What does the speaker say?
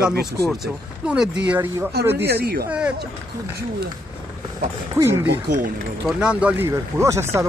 L'anno scorso. Lunedì arriva. Ah, lunedì arriva. Quindi, tornando a Liverpool, c'è stato.